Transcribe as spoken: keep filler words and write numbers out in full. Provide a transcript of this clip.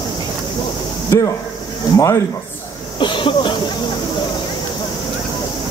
では参ります。